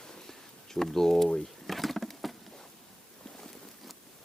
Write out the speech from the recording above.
Чудовий.